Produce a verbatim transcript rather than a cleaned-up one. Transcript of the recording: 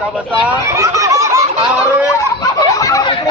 बसा. अरे.